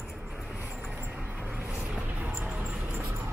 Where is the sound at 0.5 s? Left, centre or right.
Right.